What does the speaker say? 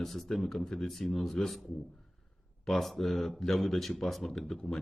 Системи конфіденційного зв'язку для видачі паспортних документів.